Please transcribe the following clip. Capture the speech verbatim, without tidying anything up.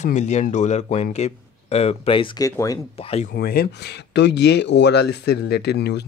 Million dollar coin के price के coin by हुए हैं। तो ये ओवरऑल इससे रिलेटेड न्यूज़।